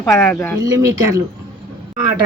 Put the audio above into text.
పదార్థాలు: మిల్లిమీకర్లు. టమాటా.